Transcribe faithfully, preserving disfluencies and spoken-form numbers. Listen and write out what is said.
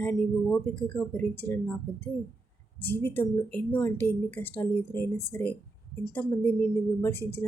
నీవు ఓపికగా భరించడం నా పొద్దు జీవితంలో ఎన్నో అంటే ఎన్ని కష్టాలు ఎదురైనా సరే, ఎంతమంది నిన్ను విమర్శించినా.